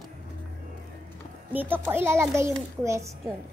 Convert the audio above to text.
Dito ko ilalagay yung question.